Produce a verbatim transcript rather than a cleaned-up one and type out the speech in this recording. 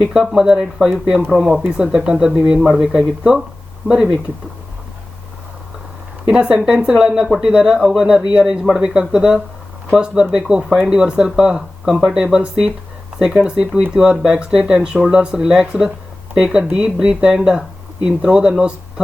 Pick up mother at five P M from office ಅಂತಕ್ಕಂಥದ್ದು ನೀವೇನು ಮಾಡಬೇಕಾಗಿತ್ತು? ಬರಿಬೇಕಿತ್ತು. ಇನ್ನು ಸೆಂಟೆನ್ಸ್ಗಳನ್ನು ಕೊಟ್ಟಿದ್ದಾರೆ, ಅವುಗಳನ್ನ ರೀಅರೇಂಜ್ ಮಾಡಬೇಕಾಗ್ತದೆ. ಫಸ್ಟ್ ಬರಬೇಕು, "Find yourself comfortable seat." Second, "Sit with your back straight and shoulders relaxed. Take a deep breath and in through the nose."